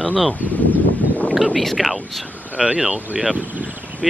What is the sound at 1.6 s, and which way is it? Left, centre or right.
Speech, centre.